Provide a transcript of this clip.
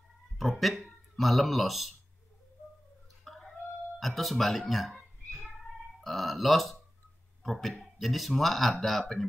Profit, malam loss. Atau sebaliknya, loss, profit. Jadi semua ada penyebab.